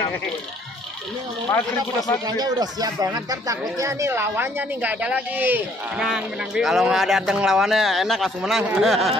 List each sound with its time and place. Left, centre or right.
2.2 s speech: right
5.9 s speech: centre